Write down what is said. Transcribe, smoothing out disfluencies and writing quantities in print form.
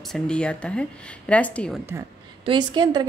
Option D आता है राष्ट्रीय उद्यान। तो इसके अंतर्गत।